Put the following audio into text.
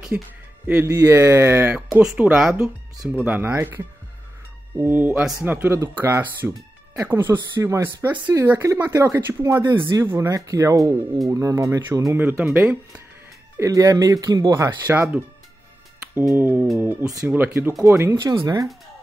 Ele é costurado, símbolo da Nike. A assinatura do Cássio é como se fosse uma espécie, aquele material que é tipo um adesivo, né? Que é normalmente o número também. Ele é meio que emborrachado, o símbolo aqui do Corinthians, né?